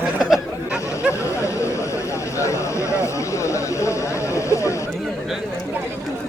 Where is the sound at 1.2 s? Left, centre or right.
Left.